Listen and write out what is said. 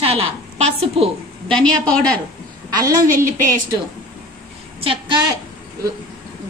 మసాలా, పసుపు, ధనియా పౌడర్, అల్లం వెల్లి పేస్ట్, చెక్క.